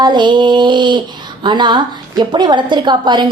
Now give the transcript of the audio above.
ஆனால் எப்படி வளர்த்துருக்கா பாருங்க.